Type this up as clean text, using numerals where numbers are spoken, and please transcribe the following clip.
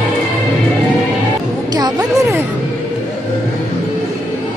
वो क्या बन रहा है?